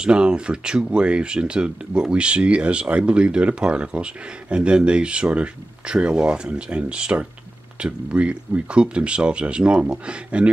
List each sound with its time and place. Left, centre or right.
0.0 s speech: centre